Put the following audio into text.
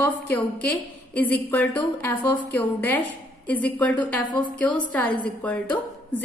Of qk is equal to f of q dash is equal to f of q star is equal to